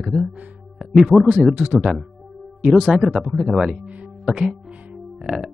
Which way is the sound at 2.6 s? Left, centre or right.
Centre.